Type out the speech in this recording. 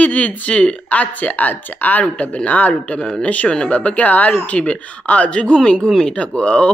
দিচ্ছে। আচ্ছা আচ্ছা, আর উঠাবে না, আর উঠাবে না, সোনা বাবাকে আর উঠিবে। আজ ঘুমিয়ে ঘুমিয়ে থাকো।